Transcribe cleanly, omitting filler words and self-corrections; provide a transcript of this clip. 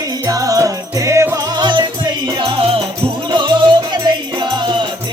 ದೇವಾಲಯ ಭೂಲೋಕದಯ್ಯ.